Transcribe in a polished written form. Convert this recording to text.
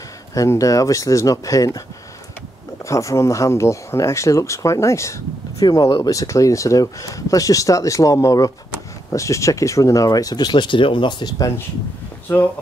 And obviously there's no paint apart from on the handle, and it actually looks quite nice. A few more little bits of cleaning to do. Let's just start this lawnmower up. Let's just check it's running all right. So I've just lifted it up and off this bench. So